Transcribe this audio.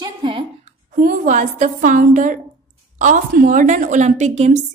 है, who was the founder of modern Olympic Games?